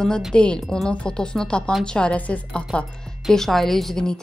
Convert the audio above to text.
Deyil, onun fotosunu tapan çarəsiz ata 5 ailə üzvünü.